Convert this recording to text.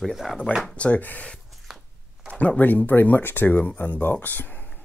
We get that out of the way. So, not really very much to unbox.